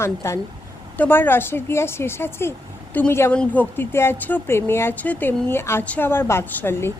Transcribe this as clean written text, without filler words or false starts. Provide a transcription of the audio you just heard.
সন্তান, তোমার রসের কি আর শেষ আছে? তুমি যেমন ভক্তিতে আছো, প্রেমে আছো, তেমনি আছো আবার বাৎসল্যে।